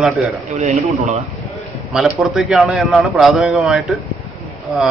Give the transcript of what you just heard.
നാട്ടുകാരാണ്. എങ്ങോട്ട് കൊണ്ടുപോണതാ? മലപ്പുറത്തേക്കാണ് എന്നാണ് പ്രാഥമികമായിട്ട്.